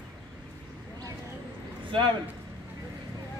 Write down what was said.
7.